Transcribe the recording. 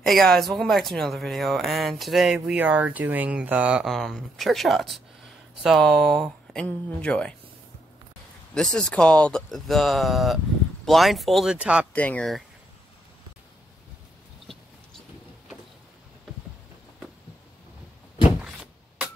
Hey guys, welcome back to another video, and today we are doing the trick shots. So, enjoy. This is called the blindfolded top dinger.